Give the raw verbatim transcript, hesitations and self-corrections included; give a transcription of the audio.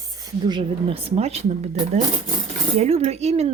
Дуже, видно, смачно буде, да? Я люблю именно.